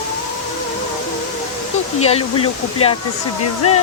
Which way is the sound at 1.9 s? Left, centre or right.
Centre.